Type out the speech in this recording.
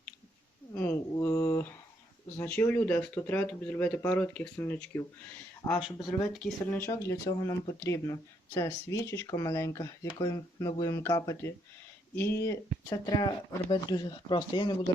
Ну, з ночівлю десь, то треба тобі зробити пару таких сірничків. А щоб зробити такий сірничок, для цього нам потрібно це свічечка маленька, з якою ми будемо капати. І це треба робити дуже просто. Я не буду.